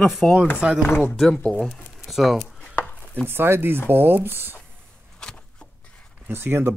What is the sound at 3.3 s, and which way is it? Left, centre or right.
Speech, right.